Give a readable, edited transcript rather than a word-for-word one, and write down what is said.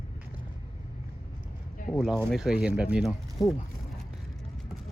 โอ้ เราไม่เคยเห็นแบบนี้เนาะ โอ้